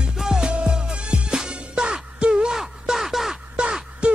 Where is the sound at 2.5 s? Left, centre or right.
Centre.